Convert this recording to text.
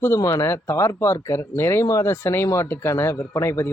அற்புதமான தார்பார்க்கர் நிறைமாத சினை மாட்டுக்கான விற்பனை பதிவு.